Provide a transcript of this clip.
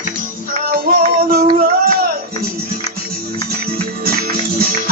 I wanna run.